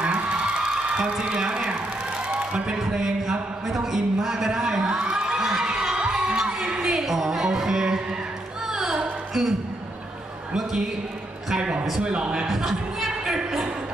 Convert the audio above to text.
นะความจริงแล้วเนี่ย มันเป็นเพลงครับ ไม่ต้องอินมากก็ได้ครับ ต้องอินดิ อ๋อโอเค เออ เมื่อกี้ใครบอกจะช่วยร้องนะ เงียบกริบเลย